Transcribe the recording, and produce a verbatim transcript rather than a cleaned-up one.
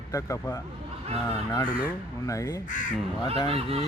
కఫ నా- నాడులు ఉన్నాయి. ఉమ్. వాతానికి.